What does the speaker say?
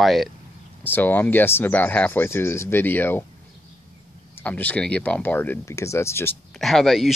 Quiet. So I'm guessing about halfway through this video, I'm just going to get bombarded because that's just how that usually.